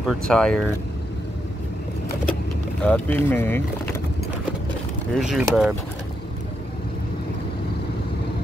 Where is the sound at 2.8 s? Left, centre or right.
Centre.